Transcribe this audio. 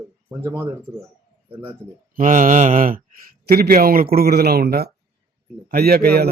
கொஞ்சமாவது எடுத்துருவாரு எல்லாத்துலேயும். ஆ ஆ ஆ திருப்பி அவங்களுக்கு கொடுக்குறதெல்லாம் உண்டா? இல்லை. ஐயா கையால்.